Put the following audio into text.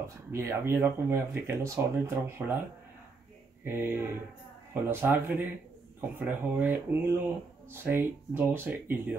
Ya vieron cómo me apliqué el ozono intramuscular con la sangre, complejo B1, 6, 12 y.